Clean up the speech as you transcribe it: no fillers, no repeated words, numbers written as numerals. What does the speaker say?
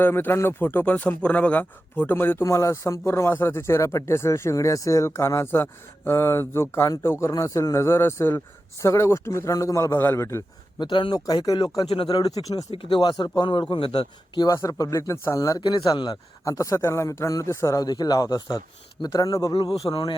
मित्रांनो, फोटो पण संपूर्ण बघा. फोटोमध्ये तुम्हाला संपूर्ण वासराची चेहरापट्टी असेल, शिंगडी असेल, कानाचा जो कान टवकरणं असेल, नजर असेल, सगळ्या गोष्टी मित्रांनो तुम्हाला बघायला भेटेल. मित्रांनो, काही काही लोकांची नजर एवढी तीक्ष्ण असते की ते वासर पाहून ओळखून घेतात की वासर पब्लिकने चालणार की नाही चालणार आणि तसं त्यांना मित्रांनो ते सराव देखील लावत असतात. मित्रांनो, बबलू सोनवणे.